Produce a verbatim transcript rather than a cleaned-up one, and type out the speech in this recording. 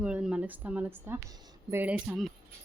ಮಲಗಿಸ್ತಾ ಮಲಗಿಸ್ತಾ ಬೇಳೆ ಸಾಂಬಾರು.